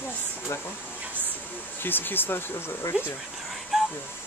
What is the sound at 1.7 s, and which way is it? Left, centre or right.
Speech, left.